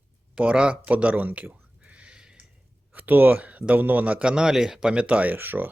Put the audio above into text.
Пора подарунків. Хто давно на каналі, пам'ятає, що